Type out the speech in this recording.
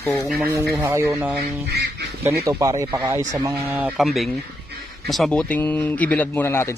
Kung mangunguha kayo ng ganito para ipakain sa mga kambing, mas mabuting ibilad muna natin.